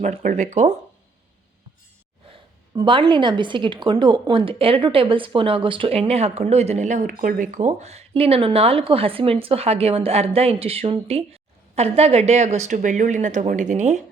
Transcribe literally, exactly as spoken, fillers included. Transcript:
ಮಾಡ್ಕೊಳ್ಬೇಕು. ಬಾಣಲಿನ ಬಿಸಿಗಿಟ್ಕೊಂಡು ಒಂದು ಎರಡು ಟೇಬಲ್ ಸ್ಪೂನ್ ಆಗೋಷ್ಟು ಎಣ್ಣೆ ಹಾಕ್ಕೊಂಡು ಇದನ್ನೆಲ್ಲ ಹುರ್ಕೊಳ್ಬೇಕು. ಇಲ್ಲಿ ನಾನು ನಾಲ್ಕು ಹಸಿಮೆಣಸು ಹಾಗೆ ಒಂದು ಅರ್ಧ ಇಂಚು ಶುಂಠಿ, ಅರ್ಧ ಗಡ್ಡೆ ಆಗೋಷ್ಟು ಬೆಳ್ಳುಳ್ಳಿನ ತೊಗೊಂಡಿದ್ದೀನಿ.